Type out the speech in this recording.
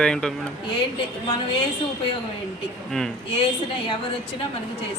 ఉంటుంది మేడం? ఏంటి మనం వేసి ఉపయోగం ఏంటి? వేసినా ఎవరు వచ్చినా మనకి చేసి.